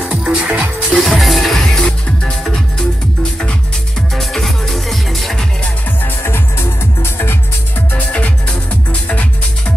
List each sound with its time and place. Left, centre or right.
0.0 s music: centre
0.9 s music: centre
4.1 s music: centre
6.0 s music: left
9.1 s music: left